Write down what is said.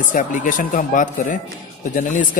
इसका एप्लीकेशन का हम बात करें तो जनरली इसका।